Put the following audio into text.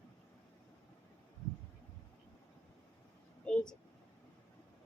এই যে।